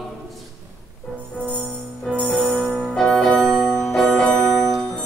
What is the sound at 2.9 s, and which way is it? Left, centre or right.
Music, centre.